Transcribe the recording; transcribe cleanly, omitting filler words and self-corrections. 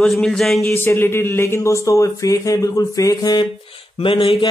मिल जाएंगी इससे रिलेटेड, लेकिन दोस्तों वो फेक है, बिल्कुल फेक है। मैं नहीं कह